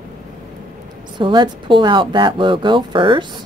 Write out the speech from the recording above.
So let's pull out that logo first.